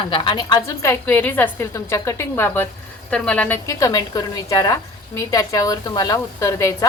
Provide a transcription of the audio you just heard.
आणि अजून काही क्वेरीज असतील तुमच्या कटिंगबाबत तर मला नक्की कमेंट करून विचारा, मी त्याच्यावर तुम्हाला उत्तर द्यायचा.